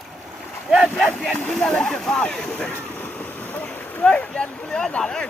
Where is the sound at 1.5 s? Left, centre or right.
Centre.